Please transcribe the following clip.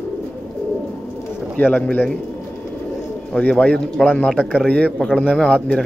सबकी अलग मिलेंगी। और ये भाई बड़ा नाटक कर रही है, पकड़ने में हाथ नहीं रख।